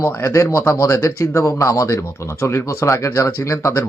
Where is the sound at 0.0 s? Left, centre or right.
Left.